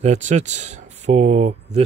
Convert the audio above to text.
That's it for this.